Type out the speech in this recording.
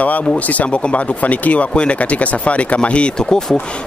Thawabu sisi ambao kwamba hatukufanikiwa kwenda katika safari kama hii tukufu.